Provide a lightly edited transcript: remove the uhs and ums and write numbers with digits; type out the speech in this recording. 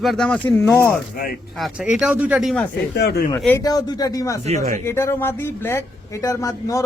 দামাসিন নর। রাইট। আচ্ছা, এটাও দুইটা ডিম আছে। এটাও ডিম আছে। এটাও দুইটা ডিম আছে। দর্শক, এটারও মাদি ব্ল্যাক, এটার নর।